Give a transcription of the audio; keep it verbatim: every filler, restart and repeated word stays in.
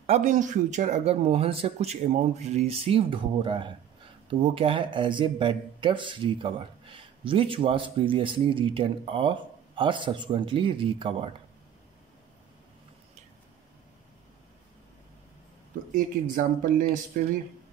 अब in future अगर मोहन से कुछ अमाउंट रिसीव्ड हो रहा है तो वो क्या है, as a bad debts recover which was previously written off or subsequently recovered. तो एक एग्जांपल लें इस पे भी।